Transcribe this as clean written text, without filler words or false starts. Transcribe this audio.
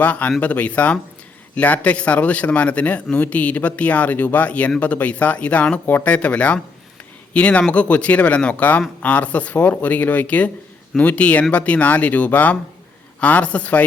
50 പൈസ. ലാറ്റക്സ് 60 ശതമാനത്തിന് 126 രൂപ 80 പൈസ. ഇതാണ് കോട്ടയത്തെ വില. ഇനി നമുക്ക് കൊച്ചിയിലെ വില നോക്കാം. RSS 4 ഒരു കിലോയ്ക്ക് 184 രൂപ. RSS 5.